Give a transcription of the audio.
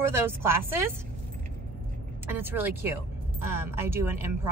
For those classes, and it's really cute. I do an improv.